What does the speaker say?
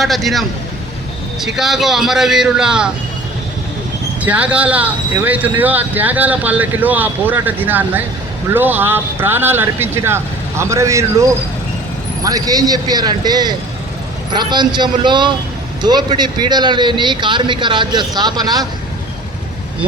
పోరాట దినం చికాగో అమరవీరుల త్యాగాల ఏవైతున్నాయో ఆ త్యాగాల పల్లకిలో ఆ పోరాట దినాన్ని లో ఆ ప్రాణాలు అర్పించిన అమరవీరులు మనకేం చెప్పారంటే, ప్రపంచంలో దోపిడీ పీడల లేని కార్మిక రాజ్య స్థాపన.